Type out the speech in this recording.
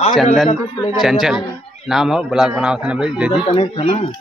चंदन चंचल नाम हो, ब्लॉग बनावत हन भाई जजी।